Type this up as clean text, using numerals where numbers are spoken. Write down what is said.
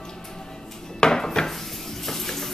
(no speech)